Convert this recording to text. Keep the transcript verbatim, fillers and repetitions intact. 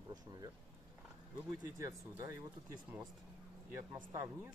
Брошу наверх. Вы будете идти отсюда, и вот тут есть мост. И от моста вниз.